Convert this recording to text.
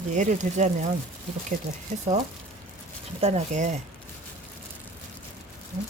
예를 들자면 이렇게도 해서 간단하게.